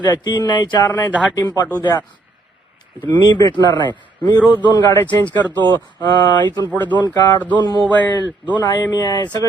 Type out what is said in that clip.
द्या. तीन नाही, चार नाही, 10 टीम पाठवू द्या, मी भेटणार नाही. मी रोज दोन गाड्या चेंज करतो. इथून पुढे दोन कार्ड, दोन मोबाईल, दोन IMEI सगळे.